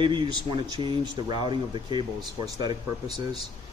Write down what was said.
Maybe you just want to change the routing of the cables for aesthetic purposes.